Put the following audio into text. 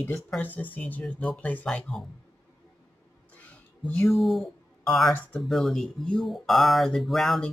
This person sees you as no place like home. You are stability. You are the grounding.